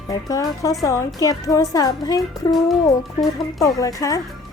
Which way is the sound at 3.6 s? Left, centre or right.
Centre.